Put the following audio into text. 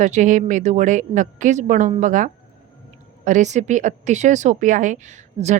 हे मेदूवडे नक्कीच बनवून बघा. रेसिपी अतिशय सोपी आहे.